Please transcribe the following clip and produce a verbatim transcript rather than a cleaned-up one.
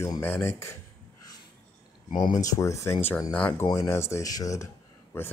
Manic, moments where things are not going as they should, where